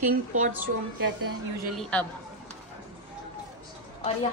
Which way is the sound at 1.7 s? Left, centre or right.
Centre.